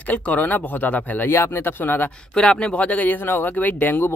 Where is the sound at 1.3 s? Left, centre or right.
Left.